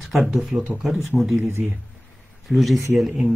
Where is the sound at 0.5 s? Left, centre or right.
Centre.